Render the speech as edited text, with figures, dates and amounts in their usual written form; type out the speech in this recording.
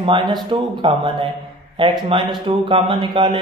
Minus 2 common है, x minus 2 common निकाले।